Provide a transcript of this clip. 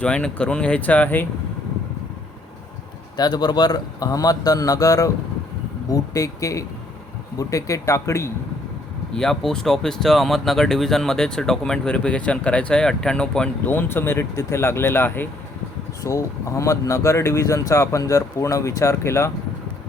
Join करून घ्यायचं आहे. त्याचबरोबर अहमदनगर बुटेके टाकळी या पोस्ट ऑफिसचं अहमदनगर डिव्हिजनमध्येच डॉक्युमेंट व्हेरिफिकेशन करायचं आहे. 98.2चं मेरिट तिथे लागलेलं आहे. सो अहमदनगर डिव्हिजनचा आपण जर पूर्ण विचार केला.